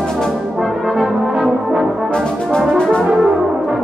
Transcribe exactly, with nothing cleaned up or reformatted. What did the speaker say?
(no speech)